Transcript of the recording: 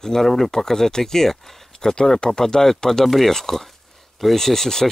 Норовлю показать такие, которые попадают под обрезку. То есть, если